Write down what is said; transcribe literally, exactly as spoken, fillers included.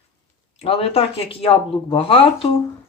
Але так як яблук багато,